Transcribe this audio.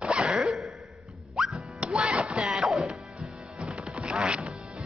What the?